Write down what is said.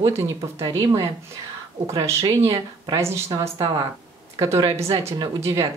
Вот и неповторимые украшения праздничного стола, которые обязательно удивят.